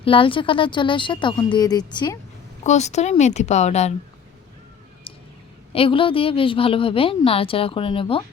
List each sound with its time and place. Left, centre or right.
0.0 s a woman's voice: left
5.1 s a sound: left
5.7 s a woman's voice: left